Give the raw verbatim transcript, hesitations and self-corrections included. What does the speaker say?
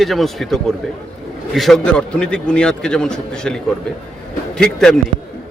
যেমন স্ফীত করবে, কৃষকদের অর্থনৈতিক বুনিয়াদকে যেমন শক্তিশালী করবে, ঠিক তেমনি।